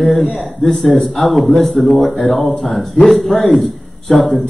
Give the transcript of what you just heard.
This says, I will bless the Lord at all times. His praise shall continue.